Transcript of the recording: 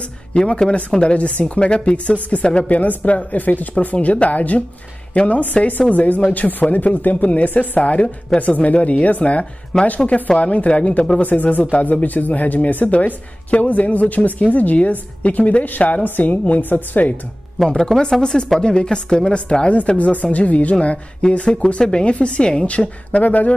E uma câmera secundária de 5 megapixels que serve apenas para efeito de profundidade. Eu não sei se eu usei o smartphone pelo tempo necessário para essas melhorias, né? Mas de qualquer forma, entrego então para vocês os resultados obtidos no Redmi S2, que eu usei nos últimos 15 dias e que me deixaram, sim, muito satisfeito. Bom, para começar, vocês podem ver que as câmeras trazem estabilização de vídeo, né? E esse recurso é bem eficiente. Na verdade, eu